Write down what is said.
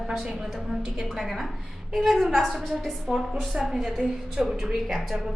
পাশে এগুলোতে কোনো টিকিট লাগে না। এগুলো একদম রাস্তার পাশে একটা স্পট করছে, আপনি যাতে ছবি টবি ক্যাপচার করতে।